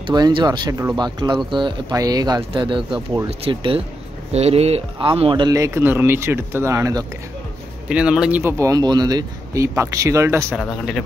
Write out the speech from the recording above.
10-15 വർഷമായിട്ടുള്ളൂ. ബാക്കിയുള്ളതൊക്കെ പഴയ കാലത്ത് അതൊക്കെ പൊളിച്ചിട്ട് ഒരു ആ മോഡലിലേക്ക് നിർമ്മിച്ചെടുത്തതാണ് ഇതൊക്കെ. പിന്നെ നമ്മളിനിയിപ്പോൾ പോകാൻ പോകുന്നത് ഈ പക്ഷികളുടെ സ്ഥലം. അതാ കണ്ടില്ലേ?